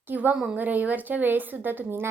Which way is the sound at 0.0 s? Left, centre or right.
Right.